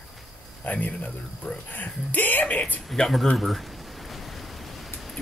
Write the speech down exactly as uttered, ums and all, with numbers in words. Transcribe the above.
I need another bro. Damn it! You got MacGruber.